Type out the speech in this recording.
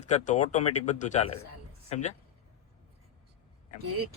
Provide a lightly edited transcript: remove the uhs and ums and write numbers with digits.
કરતો, ઓટોમેટિક બધું ચાલે છે, સમજ્યા? કેવી.